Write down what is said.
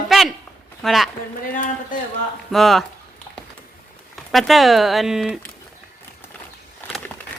เป็นบ่ละ เดินไม่ได้นอนปะเตอร์บ่ บ่ ปะเตอร์อัน